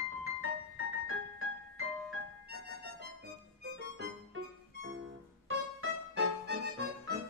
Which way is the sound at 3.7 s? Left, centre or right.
Right.